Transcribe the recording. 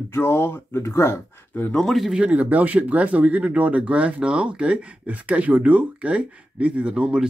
Draw the graph. The normal distribution is a bell-shaped graph, so we're going to draw the graph now, okay? The sketch will do, okay? This is the normal